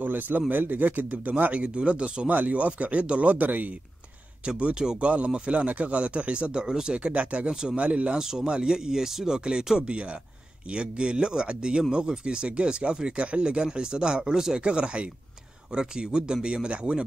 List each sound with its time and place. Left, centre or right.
0.0 s a man's voice: right
2.2 s speech: right
4.6 s speech: right
6.5 s speech: centre
7.0 s speech: right
8.2 s speech: centre
14.6 s speech: right